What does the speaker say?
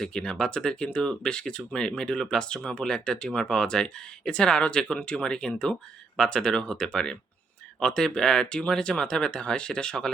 কিনা। বাচ্চাদের কিন্তু বেশ কিছু মেডুলোব্লাস্টোমা বলে একটা টিউমার পাওয়া যায়। এছাড়া আরও যেকোনো টিউমারই কিন্তু বাচ্চাদেরও হতে পারে। অতএব টিউমারে যে মাথা ব্যথা হয় সেটা সকালে।